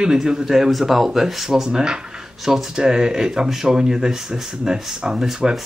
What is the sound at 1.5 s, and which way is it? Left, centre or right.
Speech, centre.